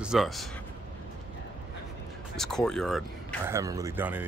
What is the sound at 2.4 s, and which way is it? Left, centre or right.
Speech, centre.